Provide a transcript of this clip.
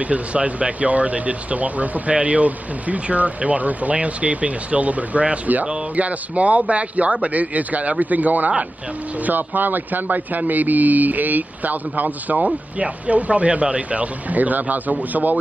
Because of the size of the backyard, they did still want room for patio in the future. They want room for landscaping and still a little bit of grass for the dog. You got a small backyard, but it's got everything going on. Yeah, so a pond like 10 by 10, maybe 8,000 pounds of stone? Yeah, we probably had about 8,000. 8,000 pounds. So what